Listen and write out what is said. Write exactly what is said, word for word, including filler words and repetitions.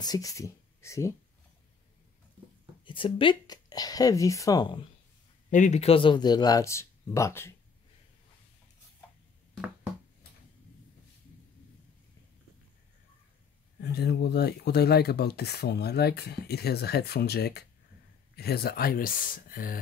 sixty, see? It's a bit heavy phone, maybe because of the large battery. And then what I what I like about this phone, I like it has a headphone jack, it has an iris uh,